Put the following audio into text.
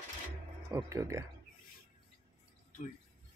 Okay हो गया। तो।